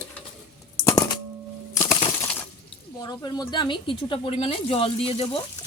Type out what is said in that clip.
বরফের মধ্যে আমি কিছুটা পরিমাণে জল দিয়ে দেব।